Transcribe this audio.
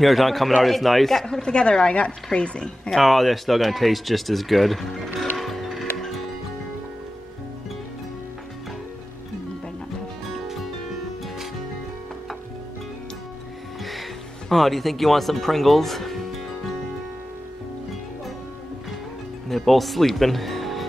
Yours aren't coming out as nice. Got hooked together, I got crazy. Oh, they're still going to taste just as good. Better not touch that. Oh, do you think you want some Pringles? They're both sleeping.